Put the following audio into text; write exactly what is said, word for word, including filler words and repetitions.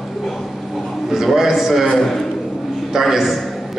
Называется танец.